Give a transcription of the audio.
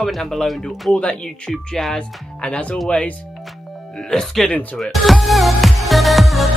Comment down below and do all that YouTube jazz. And as always, let's get into it.